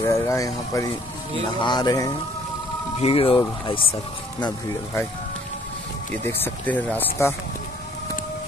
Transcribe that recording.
वगैरह यहाँ पर नहा रहे हैं। भीड़ हो भाई सब, कितना भीड़ है भाई। ये देख सकते हैं रास्ता।